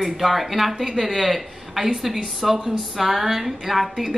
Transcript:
Dark. And I think that I used to be so concerned, and I think